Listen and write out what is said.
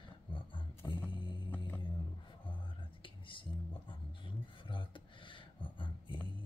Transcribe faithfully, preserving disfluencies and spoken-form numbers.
و ام ای روفارت کیسیم و ام زوفرات و ام ای.